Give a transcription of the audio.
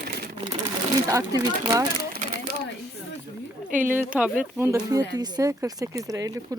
Mint Activit var. 50'li tablet. Bunun da fiyatı ise 48 lira 50 kuruş.